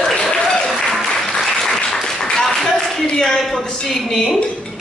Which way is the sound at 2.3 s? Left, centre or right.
Centre.